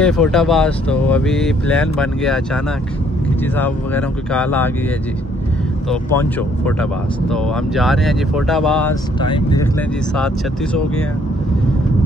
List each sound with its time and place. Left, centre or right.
0.0 s speech: centre
5.9 s speech: centre
9.2 s speech: centre
10.1 s speech: centre